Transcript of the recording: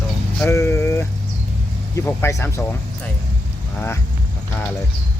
เออ26ไป32 ใช่ครับ มาราคาเลย